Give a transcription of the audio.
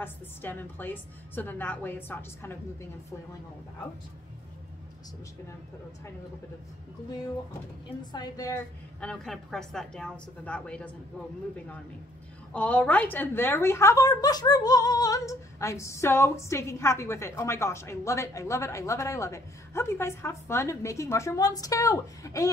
The stem in place, so then that way it's not just kind of moving and flailing all about. So I'm just gonna put a tiny little bit of glue on the inside there, and I'll kind of press that down so that that way it doesn't go moving on me. All right, and there we have our mushroom wand. I'm so stinking happy with it. Oh my gosh, I love it, I love it, I love it, I love it. I hope you guys have fun making mushroom wands too. And